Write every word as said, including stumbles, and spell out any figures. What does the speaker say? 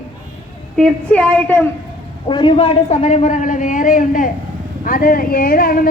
തീർച്ചയായിട്ടും ഒരുപാട് സമരമുറകൾ വേറെയുണ്ട്. അത് ഏതാണെന്ന്.